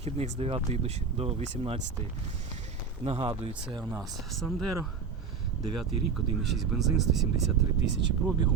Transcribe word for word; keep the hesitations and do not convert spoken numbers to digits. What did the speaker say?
Вихідних з дев'ятої до щ- до вісімнадцятої. Нагадую, це у нас Сандеро. дев'ятий рік, один і шість бензин, сто сімдесят три тисячі пробігу.